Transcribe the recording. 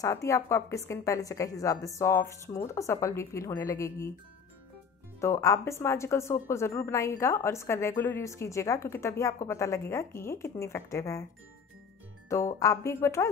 साथ ही आपको आपकी स्किन पहले से कहीं ज़्यादा सॉफ्ट, स्मूथ और सपल भी फील होने लगेगी। तो आप इस मैजिकल सोप को ज़रूर बनाइएगा और इसका रेगुलर यूज़ कीजिएगा, क्योंकि तभी आपको पता लगेगा कि ये कितनी इफेक्टिव है। तो आप भी एक बार ट्राई।